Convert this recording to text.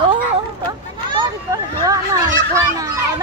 Oo, kuha na, kuha na.